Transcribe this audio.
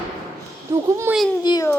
Dokunmayın diyor.